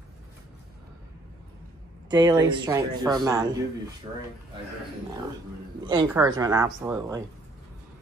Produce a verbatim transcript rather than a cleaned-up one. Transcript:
Daily Strength for Men. Give you strength, I guess. Encouragement. Encouragement, absolutely.